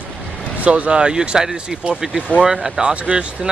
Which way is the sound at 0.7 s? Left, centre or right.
Right.